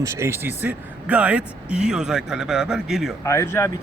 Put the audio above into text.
HD'si gayet iyi özelliklerle beraber geliyor. Ayrıca abi.